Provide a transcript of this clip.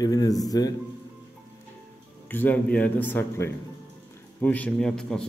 Evinizde güzel bir yerde saklayın. Bu işlemi yaptıktan sonra